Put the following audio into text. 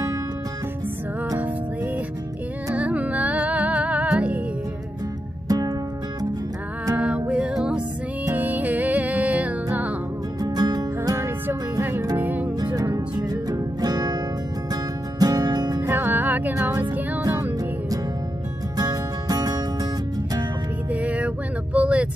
Softly in my ear, and I will sing along. Honey, show me how you live and true, and how I can always count on you. I'll be there when the bullets